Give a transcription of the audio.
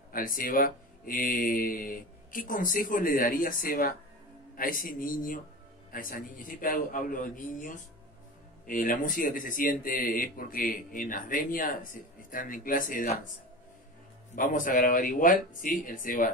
Al Seba. ¿Qué consejo le daría Seba a ese niño, a esa niña? Siempre hablo de niños. La música que se siente es porque en Asdemia están en clase de danza. Vamos a grabar igual, ¿sí? El Seba.